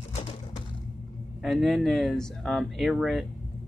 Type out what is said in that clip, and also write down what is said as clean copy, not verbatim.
And then is